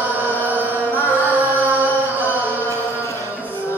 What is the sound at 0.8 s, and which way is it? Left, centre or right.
Music, left.